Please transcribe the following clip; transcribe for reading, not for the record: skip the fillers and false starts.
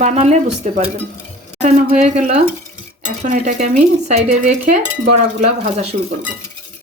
বানালে বুঝতে পারবেন। বানানো হয়ে গেল। এখন এটাকে আমি সাইডে রেখে বড়াগুলা ভাজা শুরু করব।